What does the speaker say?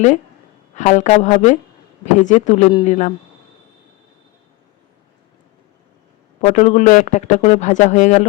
হালকাভাবে ভেজে তুলে নিলাম। পটলগুলো একটা একটা করে ভাজা হয়ে গেল।